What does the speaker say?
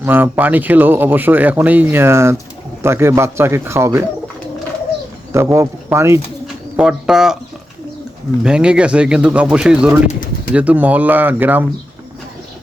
পানি খেলেও অবশ্য এখনই তাকে বাচ্চাকে খাওয়াবে। তারপর পানি পটটা ভেঙে গেছে, কিন্তু অবশ্যই জরুরি, যেহেতু মহল্লা গ্রাম।